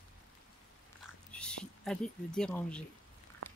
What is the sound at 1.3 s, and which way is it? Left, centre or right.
Speech, centre.